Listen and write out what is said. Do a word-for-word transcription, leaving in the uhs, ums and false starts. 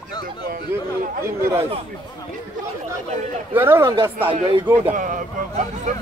Give me, give me rice. You are no longer star, you are a golder.